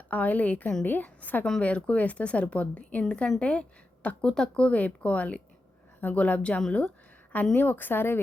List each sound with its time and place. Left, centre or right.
0.1 s speech: left
7.5 s speech: left